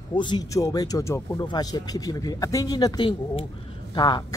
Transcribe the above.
ဟိုစီကြော်ပဲကြော်ကြော် controversial ဖြစ်ဖြစ်မဖြစ်အသင်းကြီးနှစ်သင်းကိုဒါ။